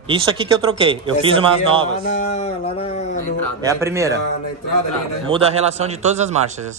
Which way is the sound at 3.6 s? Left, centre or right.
Centre.